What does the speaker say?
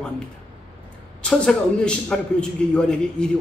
합니다. 천사가 음녀 심판을 보여주기 위해 요한에게 이리.